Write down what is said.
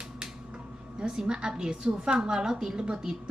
เดี๋ยวสิมาอัปเดตสู่ฟังว่าเราติดหรือบ่ติด